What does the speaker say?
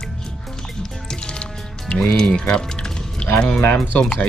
นี่ครับล้างน้ำส้มสาย